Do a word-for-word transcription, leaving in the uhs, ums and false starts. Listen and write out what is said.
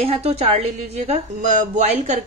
यहाँ तो चार ले लीजिएगा, बॉईल कर।